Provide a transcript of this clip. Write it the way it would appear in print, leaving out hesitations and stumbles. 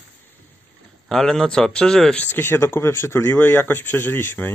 Ale no co, przeżyły, wszystkie się do kupy przytuliły i jakoś przeżyliśmy.